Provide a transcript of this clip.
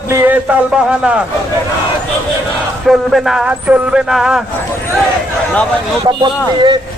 নিয়ে তালবাহানা চলবে না, চলবে না। শপথ নিয়ে।